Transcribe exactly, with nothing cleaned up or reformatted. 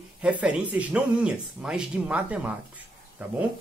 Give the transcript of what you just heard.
Referências não minhas, mas de matemáticos, tá bom?